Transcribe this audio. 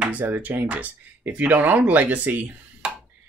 These other changes. If you don't own Legacy